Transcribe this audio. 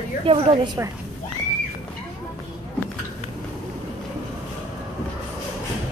Yeah, we go this way.